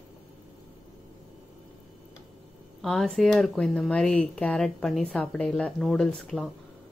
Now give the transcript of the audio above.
ஆசையாக இருக்கும் இந்த மாதிரி கேரட் பண்ணி சாப்பிடையில நூடுல்ஸ்க்கெலாம்.